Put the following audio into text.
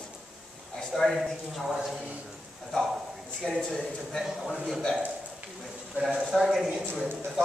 I started thinking I want to be a doctor. Let's get into vet. I want to be a vet. But as I started getting into it, the thought